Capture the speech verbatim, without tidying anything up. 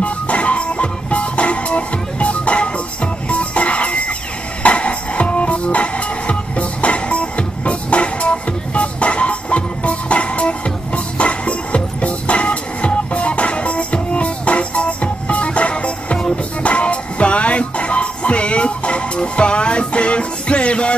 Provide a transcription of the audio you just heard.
Five, six, five, six, seven.